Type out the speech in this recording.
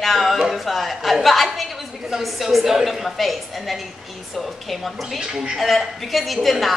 Now I was just like, but I think it was because I was so stoned off my face, and then he sort of came on to me, and then because he did that,